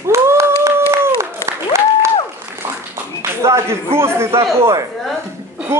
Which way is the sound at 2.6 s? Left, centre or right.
Right.